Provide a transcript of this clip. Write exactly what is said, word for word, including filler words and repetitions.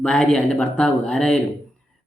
ഭാര്യ അല്ലെ ഭർത്താവ് ആരായാലും.